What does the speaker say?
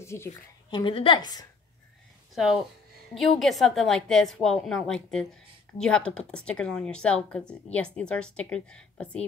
Hand me the dice. So you'll get something like this. Well, not like this. You have to put the stickers on yourself because, yes, these are stickers. But see,